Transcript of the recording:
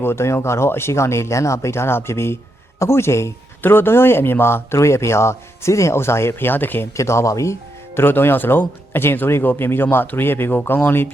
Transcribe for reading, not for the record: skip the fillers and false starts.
ကို၃ယောက်ကတော့အရှိကနေလမ်းလာပိတ်ထားတာဖြစ်ပြီးအခုချိန်သူတို့၃ယောက်ရဲ့အမြင်မှာသူတို့ရဲ့အဖေဟာစည်းစိမ်ဥစ္စာရဲ့ဖျားသခင်ဖြစ်သွားပါပြီ။သူတို့၃ယောက်စလုံးအကျင့်ဆိုးတွေကိုပြင်ပြီးတော့မှသူတို့ရဲ့အဖေကိုကောင်းကောင်းလေး။